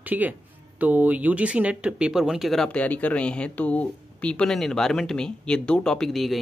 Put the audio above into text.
ठीक है, तो UGC net paper 1 की अगर आप तैयारी कर रहे हैं तो people and environment में ये दो टॉपिक दिए गए।